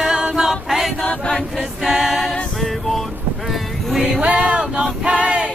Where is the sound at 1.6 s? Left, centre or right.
Centre.